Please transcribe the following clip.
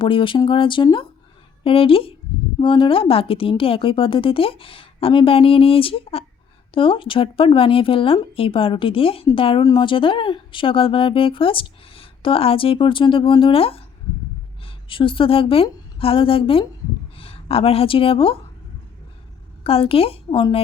পরিবেশন করার জন্য রেডি। বন্ধুরা, বাকি তিনটি একই পদ্ধতিতে আমি বানিয়ে নিয়েছি। তো ঝটপট বানিয়ে ফেললাম এই পাউরুটি দিয়ে দারুণ মজাদার সকালবেলার ব্রেকফাস্ট। তো আজ এই পর্যন্ত বন্ধুরা, সুস্থ থাকবেন, ভালো থাকবেন। আবার হাজির হব কালকে অন্য।